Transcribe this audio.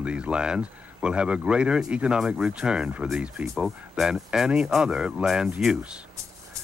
These lands will have a greater economic return for these people than any other land use.